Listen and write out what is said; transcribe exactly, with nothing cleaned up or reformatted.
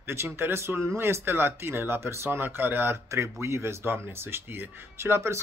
Deci interesul nu este la tine, la persoana care ar trebui, vezi, Doamne, să știe, ci la persoana